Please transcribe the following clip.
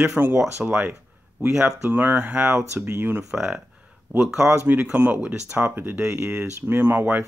Different walks of life. We have to learn how to be unified. What caused me to come up with this topic today is me and my wife.